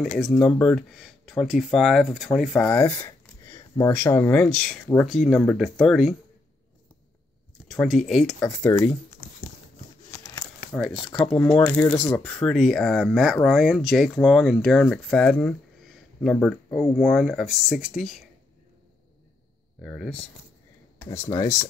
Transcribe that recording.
Is numbered 25 of 25. Marshawn Lynch, rookie, numbered to 30. 28 of 30. All right, just a couple more here. This is a pretty Matt Ryan, Jake Long, and Darren McFadden, numbered 01 of 60. There it is. That's nice.